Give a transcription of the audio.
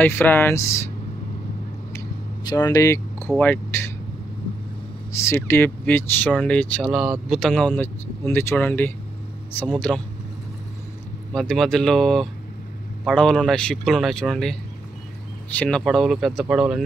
Hi friends, చూడండి Kuwait city beach చూడండి, చాలా అద్భుతంగా ఉంది చూడండి. సముద్రం మధ్య మధ్యలో పడవలు ఉన్నాయి, షిప్పులు ఉన్నాయి చూడండి. చిన్న పడవలు, పెద్ద పడవలు అన్నీ.